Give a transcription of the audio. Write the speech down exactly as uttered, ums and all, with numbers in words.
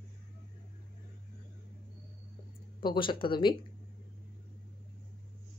बघू शकता तुम्ही.